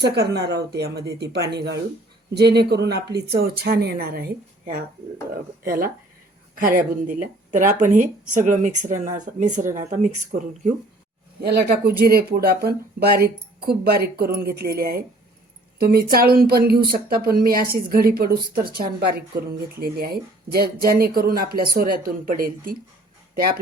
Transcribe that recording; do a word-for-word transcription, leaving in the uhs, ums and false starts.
करणार आहोत यामध्ये ती पाणी गाळून, जेणेकरून आपली चव छान येणार आहे ह्या याला खाऱ्या बुंदीला. तर आपण हे सगळं मिश्रण मिश्रण आता मिक्स करून घेऊ. याला टाकू जिरेपूड, आपण बारीक खूप बारीक करून घेतलेली आहे. तुम्ही चाळून पण घेऊ शकता, पण मी अशीच घडी पडूस तर छान बारीक करून घेतलेली आहे, ज्या जेणेकरून आपल्या सोऱ्यातून पडेल ती. ते आपल्या.